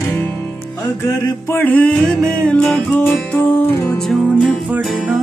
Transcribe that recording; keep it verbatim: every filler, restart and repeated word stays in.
अगर पढ़ने लगो तो जौन पढ़ना।